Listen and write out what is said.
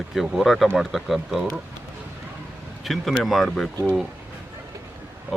ಹೋರಾಟ ಮಾಡ್ತಕ್ಕಂಥವ್ರು ಚಿಂತನೆ ಮಾಡಬೇಕು.